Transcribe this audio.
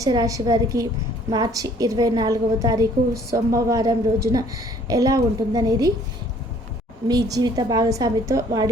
మేషరాశి వారికి మార్చి 24వ తారీఖు సోమవారం రోజున ఎలా ఉంటుందనేది మీ జీవిత భాగస్వామితో వాడి.